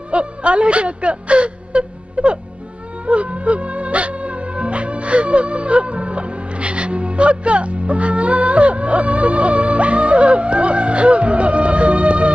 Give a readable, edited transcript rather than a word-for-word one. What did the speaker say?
అలాగే అక్క. అక్క.